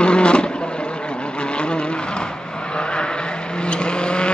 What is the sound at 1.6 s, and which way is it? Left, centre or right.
Vehicle, left.